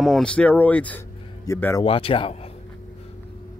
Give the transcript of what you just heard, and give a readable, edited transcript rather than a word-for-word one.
On steroids, you better watch out.